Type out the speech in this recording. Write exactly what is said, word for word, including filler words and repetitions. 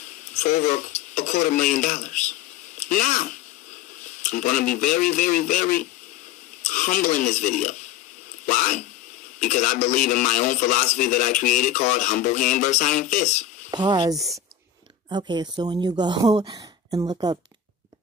For over a quarter million dollars. Now, I'm gonna be very, very, very humble in this video. Why? Because I believe in my own philosophy that I created called Humble Hand versus Iron Fist. Pause. Okay, so when you go and look up